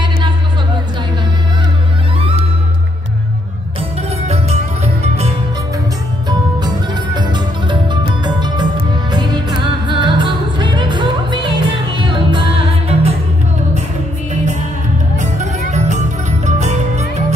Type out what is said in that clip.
नाच्न सक्नुहुन्छ है त। फेरि कहाँ आउँछ र घुमेर यो बालपनको उमेर।